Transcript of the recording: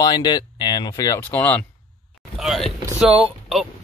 Find it, and we'll figure out what's going on. All right, so, oh,